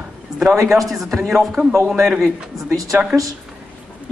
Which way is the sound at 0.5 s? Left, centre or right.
Right.